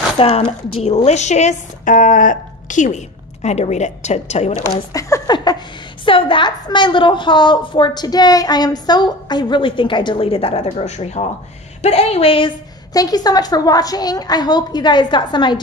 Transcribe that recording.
Some delicious kiwi. I had to read it to tell you what it was. So that's my little haul for today. I really think I deleted that other grocery haul. But anyways, thank you so much for watching. I hope you guys got some ideas.